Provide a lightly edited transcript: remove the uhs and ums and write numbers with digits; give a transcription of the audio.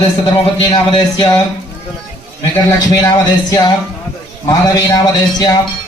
ధర్మపత్ని నామధేయస్య వెంకటలక్ష్మీ నామధేయస్య మాధవీ నామధేయస్య.